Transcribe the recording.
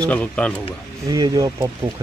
उसका भुगतान होगा। ये जो आप।